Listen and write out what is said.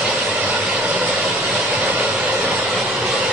(no speech)